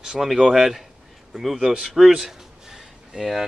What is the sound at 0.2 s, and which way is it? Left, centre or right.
Speech, centre.